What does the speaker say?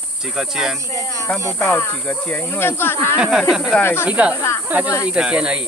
几个尖？看不到几个尖，因为在一个，它就是一个尖而已。